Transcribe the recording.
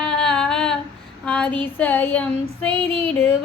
அதிசயம் செய்திடுவார்.